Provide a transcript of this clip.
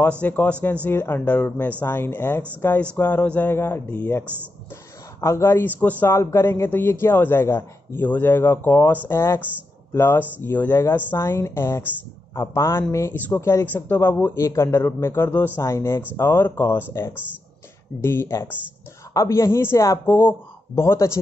से cos cancel, under root में sine x का स्क्वायर हो जाएगा dx। अगर इसको सॉल्व करेंगे तो ये क्या हो जाएगा, ये हो जाएगा cos x plus ये हो जाएगा साइन एक्स अपान में इसको क्या लिख सकते हो बाबू, एक अंडर रूट में कर दो साइन एक्स और cos x dx। अब यहीं से आपको बहुत अच्छे।